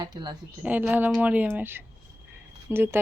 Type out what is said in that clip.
এগুলো হলো মরিয়মের জুতা।